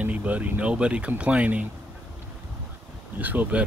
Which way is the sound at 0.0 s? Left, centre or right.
Centre.